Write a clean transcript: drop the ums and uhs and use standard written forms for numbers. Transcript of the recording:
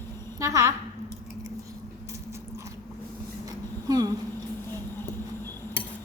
นะคะ